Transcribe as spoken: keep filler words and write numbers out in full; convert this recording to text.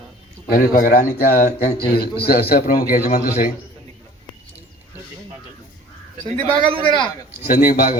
गणेश पगार आणि त्या त्यांचे स सहप्रमुख यजमान दुसरे. संदीप बागल उभे राहा. संदीप बागल.